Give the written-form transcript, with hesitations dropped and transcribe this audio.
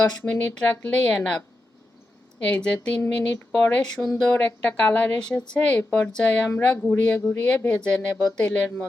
10 minute রাখলেই enough. এই যে 3 মিনিট পরে সুন্দর একটা কালার এসেছে। এই পর্যায়ে আমরা ঘুরিয়ে ঘুরিয়ে ভেজে নেব তেলের মধ্যে।